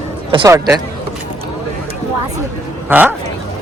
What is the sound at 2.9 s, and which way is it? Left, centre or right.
Speech, centre.